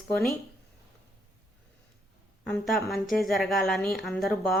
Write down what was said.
కొని అంతా మంచి జరగాలని, అందరూ.